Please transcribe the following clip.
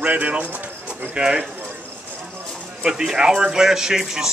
Red in them, okay? But the hourglass shapes you